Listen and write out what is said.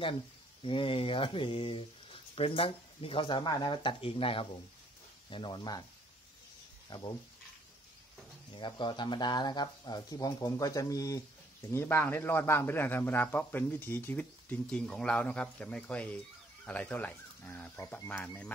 กันนี่ครับนี่เป็นนักนี่เขาสามารถนะตัดเองได้ครับผม แน่นอนมาก ครับผม นี่ครับก็ธรรมดานะครับคลิปของผมก็จะมีอย่างนี้บ้างเล็ดลอดบ้างเป็นเรื่องธรรมดาเพราะเป็นวิถีชีวิตจริง ๆ ของเรานะครับ จะไม่ค่อยอะไรเท่าไหร่พอประมาณไม่มาก